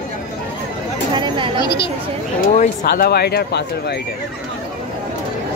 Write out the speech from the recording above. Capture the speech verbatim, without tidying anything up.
এখানে মেলা বসেছে। ওই সাদা বাড়িটার পাশের বাড়িটায়।